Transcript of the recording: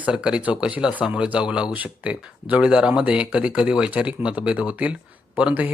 सरकारी चौकशीला सामोरे जावं लागू शकते. जोडीदारामध्ये कधीकधी वैचारिक मतभेद होतील, परंतु हे.